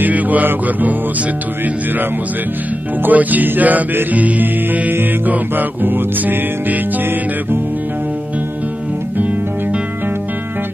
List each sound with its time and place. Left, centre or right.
0.0 s mantra: right
0.5 s music: right
3.1 s music: right